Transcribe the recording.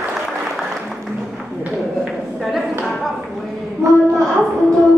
Mohon maaf untuk